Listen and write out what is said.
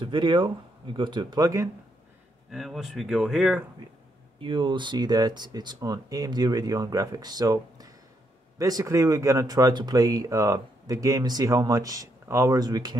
To video, we go to plugin, and once we go here, you'll see that it's on AMD Radeon graphics. So basically we're gonna try to play the game and see how much hours we